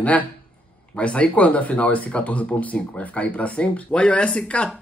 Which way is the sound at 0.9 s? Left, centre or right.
Left.